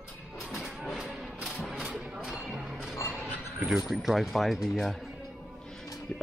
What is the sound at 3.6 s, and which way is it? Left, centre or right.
Speech, centre.